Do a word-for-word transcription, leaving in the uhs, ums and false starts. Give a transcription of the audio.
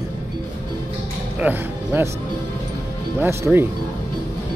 Ugh, last, last three.